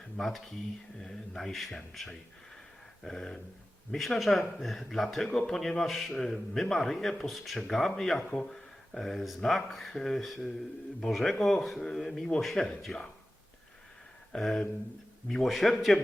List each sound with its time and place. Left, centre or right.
0.2 s a man's voice: centre
6.1 s a man's voice: centre
8.3 s speech: left
8.5 s a man's voice: centre
14.3 s a man's voice: centre